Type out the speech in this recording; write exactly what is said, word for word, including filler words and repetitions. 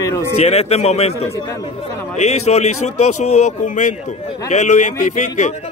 Si en este momento. Y solicito su documento, que lo identifique.